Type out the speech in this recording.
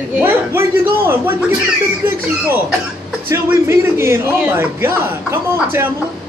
Where you going? What you giving the benediction for? Till we meet again. Oh my God. Come on, Tamala.